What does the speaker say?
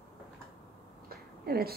Evet.